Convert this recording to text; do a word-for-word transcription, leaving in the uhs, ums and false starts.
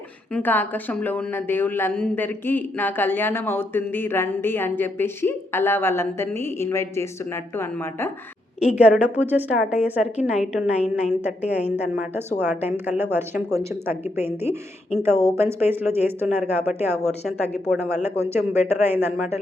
ఇంకా ఆకాశంలో ఉన్న దేవుళ్ళందరికీ నా కళ్యాణం అవుతుంది రండి అని చెప్పేసి అలా వాళ్ళందరినీ ఇన్వైట్ చేస్తున్నట్టు అనమాట. ఈ గరుడ పూజ స్టార్ట్ అయ్యేసరికి night nine nine thirty అయిందనమాట. సో ఆ టైం కల్లా వర్షం కొంచెం తగ్గిపోయింది. ఇంకా ఓపెన్ స్పేస్లో చేస్తున్నారు కాబట్టి ఆ వర్షం తగ్గిపోవడం వల్ల కొంచెం బెటర్ అయిందనమాట.